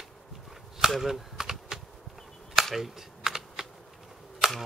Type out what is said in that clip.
7, 8, 9.